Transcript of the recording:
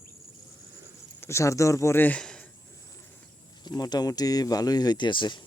তো সার দেওয়ার পরে মোটামুটি ভালোই হইতেছে।